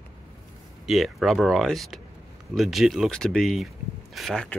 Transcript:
Yeah, rubberized. Legit looks to be factory.